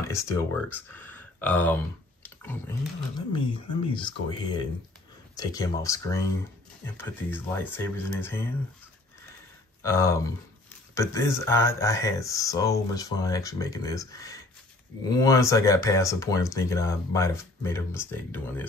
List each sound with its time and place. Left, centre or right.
0.1 s speech: centre
2.2 s a sound: centre
3.2 s speech: centre
9.8 s speech: centre